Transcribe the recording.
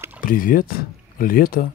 Привет, лето.